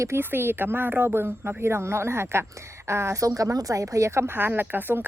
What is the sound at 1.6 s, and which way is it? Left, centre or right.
Speech, right.